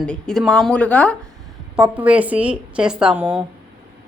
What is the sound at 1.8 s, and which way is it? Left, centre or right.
Speech, centre.